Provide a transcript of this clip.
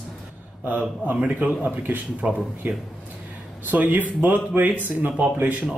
A medical application problem here. So if birth weights in a population